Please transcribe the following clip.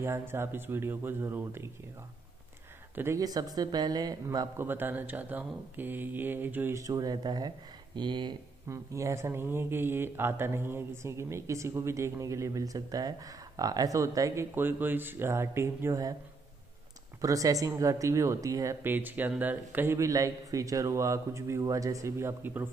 ध्यान से आप इस वीडियो को ज़रूर देखिएगा। तो देखिए, सबसे पहले मैं आपको बताना चाहता हूँ कि ये जो इशू रहता है ये ऐसा नहीं है कि ये आता नहीं है किसी के में, किसी को भी देखने के लिए मिल सकता है। ऐसा होता है कि कोई कोई टीम जो है प्रोसेसिंग करती हुई होती है पेज के अंदर, कहीं भी लाइक फीचर हुआ, कुछ भी हुआ, जैसे भी आपकी।